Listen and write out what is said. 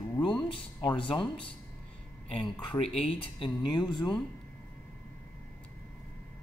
Rooms or zones and create a new zone.